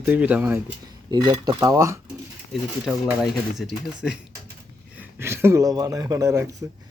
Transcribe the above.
পিঠা বানাইতে এই যে একটা তাওয়া, এই যে পিঠাগুলা রাইখা দিছে, ঠিক আছে, পিঠাগুলো বানায় বানায় রাখছে।